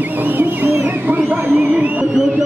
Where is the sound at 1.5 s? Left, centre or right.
Right.